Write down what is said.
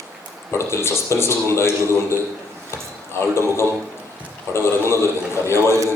പടത്തിൽ സസ്പെൻസുകൾ ഉണ്ടായിരുന്നതുകൊണ്ട് ആളുടെ മുഖം പടം ഇറങ്ങുന്നത് നിങ്ങൾക്കറിയാമായിരുന്നു.